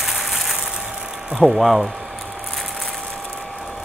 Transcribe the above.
Oh wow.